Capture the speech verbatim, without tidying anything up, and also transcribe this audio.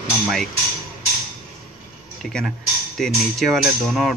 अपना माइक, ठीक है ना। तो ये नीचे वाले दोनों।